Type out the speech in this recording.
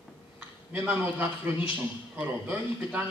My mamy od lat chroniczną chorobę i pytanie,